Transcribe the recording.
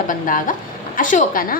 ಬಂದಾಗ ಅಶೋಕನ.